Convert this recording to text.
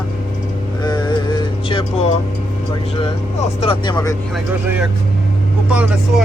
Ciepło, także no strat nie ma wielkich. Najgorzej jak upalne słońce.